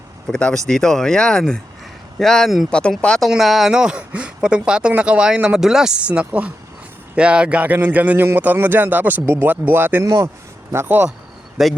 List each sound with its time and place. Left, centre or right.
0.3 s speech: centre; by 10.0 s right
10.0 s speech: right
10.7 s speech: right
11.6 s speech: centre